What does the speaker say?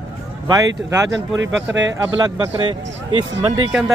White Rajanpuri बकरे, अबलग बकरे इस मंडी के अंदर।